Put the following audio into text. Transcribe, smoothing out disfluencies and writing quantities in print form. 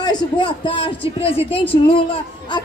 Boa tarde, presidente Lula.